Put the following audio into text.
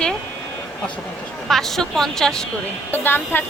550 করে। তো দাম থাকছে।